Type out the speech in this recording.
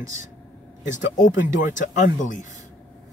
Is the open door to unbelief.